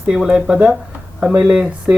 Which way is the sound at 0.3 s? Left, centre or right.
Centre.